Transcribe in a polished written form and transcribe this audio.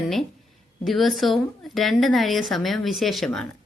തന്നെ ദിവസവും 2 നാഴിക സമയം വിശേഷമാണ്.